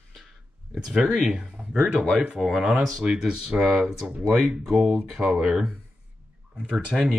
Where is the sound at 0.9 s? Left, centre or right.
Centre.